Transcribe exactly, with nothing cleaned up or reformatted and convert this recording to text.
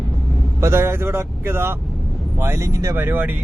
ഇപ്പൊ ദാ ഇവിടെ ഒക്കെ ഇതാ വയലിങ്ങിന്റെ പരിപാടി.